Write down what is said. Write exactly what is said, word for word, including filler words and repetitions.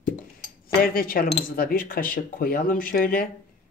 Zerdeçalımızı da bir kaşık koyalım şöyle.